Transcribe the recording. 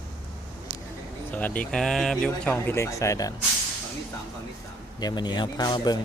สวัสดีครับยุคช่องพี่เล็กสายดัน ฝั่งนี้สามฝั่งนี้สาม เดี๋ยววันนี้ครับพามาเบิง